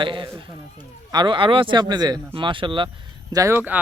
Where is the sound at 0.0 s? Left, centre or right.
Right.